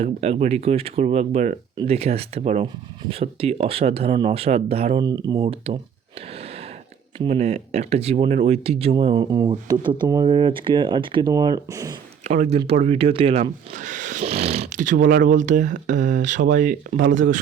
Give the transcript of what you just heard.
একবার রিকোয়েস্ট করবো, একবার দেখে আসতে পারো। সত্যি অসাধারণ অসাধারণ মুহূর্ত, মানে একটা জীবনের ঐতিহ্যময় মুহূর্ত। তো তোমাদের আজকে তোমার অনেকদিন পর ভিডিওতে এলাম। কিছু বলার বলতে সবাই ভালো থেকো।